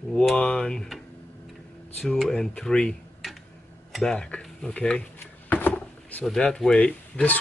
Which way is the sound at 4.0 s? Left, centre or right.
Centre.